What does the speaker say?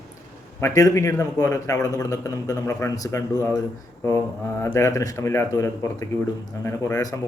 മറ്റേത് പിന്നീട് നമുക്ക് ഓരോരുത്തർ അവിടെ നിന്ന് ഇവിടെ നിന്നൊക്കെ നമുക്ക് നമ്മുടെ ഫ്രണ്ട്സ് കണ്ടു, അവർ ഇപ്പോൾ അദ്ദേഹത്തിന് ഇഷ്ടമില്ലാത്തവരത് പുറത്തേക്ക് വിടും. അങ്ങനെ കുറേ സംഭവം.